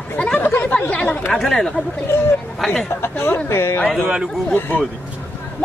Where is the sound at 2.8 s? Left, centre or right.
Left.